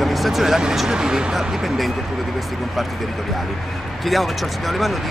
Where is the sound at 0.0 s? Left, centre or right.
Centre.